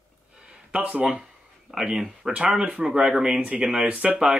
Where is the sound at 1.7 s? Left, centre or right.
Centre.